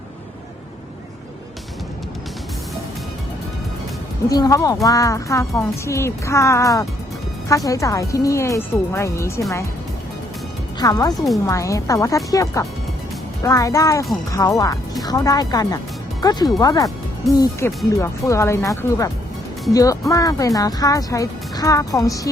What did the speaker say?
จริงๆเขาบอกว่าค่าครองชีพค่าใช้จ่ายที่นี่สูงอะไรอย่างนี้ใช่ไหม ถามว่าสูงไหม แต่ว่าถ้าเทียบกับ รายได้ของเขาอะที่เขาได้กันอะก็ถือว่าแบบมีเก็บเหลือเฟือเลยนะ คือแบบ เยอะมากเลยนะ ค่าครองชีพ